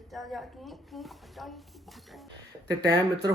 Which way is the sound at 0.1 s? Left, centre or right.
Centre.